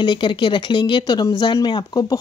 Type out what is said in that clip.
लेकर के रख लेंगे तो रमज़ान में आपको।